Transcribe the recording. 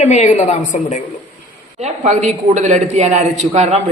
മേകുന്ന താമസം കൂടെ ഉള്ളൂ. പകുതി കൂടുതലെടുത്ത് ഞാൻ അരച്ചു. കാരണം